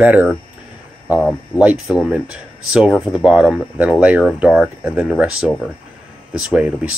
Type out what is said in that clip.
Better light filament, silver for the bottom, then a layer of dark, and then the rest silver. This way it'll be